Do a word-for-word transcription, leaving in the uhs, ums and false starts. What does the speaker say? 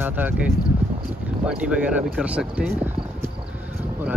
रात आके पार्टी वगैरह भी कर सकते हैं। और।